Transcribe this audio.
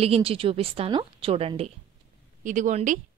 వెలిగించి చూపిస్తాను చూడండి. ఇదిగోండి.